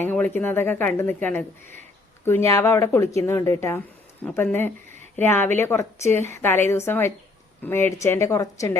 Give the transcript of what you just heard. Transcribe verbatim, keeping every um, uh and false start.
തേങ്ങ പൊളിക്കുന്നതൊക്കെ കണ്ടു നിൽക്കുകയാണ്. കുഞ്ഞാവ അവിടെ കുളിക്കുന്നുണ്ട് കേട്ടോ. അപ്പം ഇന്ന് രാവിലെ കുറച്ച് തലേ ദിവസം മേടിച്ചതിന്റെ കുറച്ചുണ്ട്.